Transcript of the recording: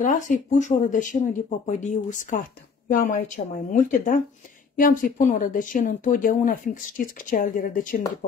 Să-i pun și o rădăcină de păpădie uscată. Eu am aici mai multe, da? Eu am să-i pun o rădăcină întotdeauna, fiindcă știți că ceaiul de rădăcină de